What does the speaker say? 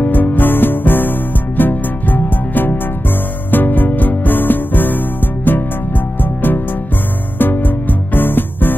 (no speech)